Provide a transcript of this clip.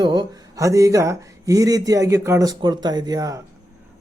ಅದೀಗ ಈ ರೀತಿಯಾಗಿ ಕಾಣಿಸ್ಕೊಳ್ತಾ ಇದೆಯಾ?